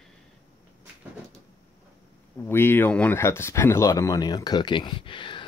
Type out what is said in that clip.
We don't want to have to spend a lot of money on cooking.